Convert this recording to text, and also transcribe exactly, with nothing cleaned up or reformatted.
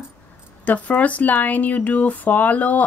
The first line you do follow.